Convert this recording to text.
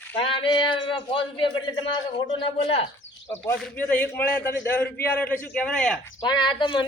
પણ અમે 5 રૂપિયા બદલે તમારે ખોટું ના બોલા. પણ 5 રૂપિયા તો એક મળે, તમે 10 રૂપિયા આલો એટલે શું કહેવાય યાર? પણ આ તો મને.